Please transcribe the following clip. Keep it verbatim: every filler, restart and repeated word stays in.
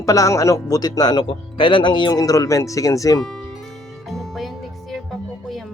Pala ang ano, butit na ano ko. Kailan ang iyong enrollment, second sem? Ano pa yan, next year pa po, kuya.